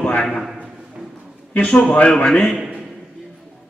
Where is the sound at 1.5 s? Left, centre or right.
Left.